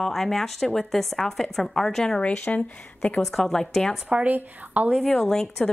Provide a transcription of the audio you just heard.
I matched it with this outfit from Our Generation. I think it was called like Dance Party. I'll leave you a link to the